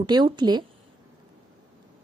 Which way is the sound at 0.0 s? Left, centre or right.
Centre.